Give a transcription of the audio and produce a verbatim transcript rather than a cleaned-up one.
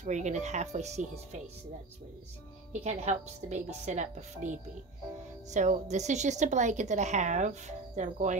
Where you're gonna halfway see his face, so that's where it is. He kinda helps the baby sit up if need be. So this is just a blanket that I have that I'm going.